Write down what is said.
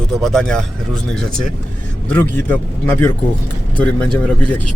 Do badania różnych rzeczy. Drugi na biurku, w którym będziemy robili jakieś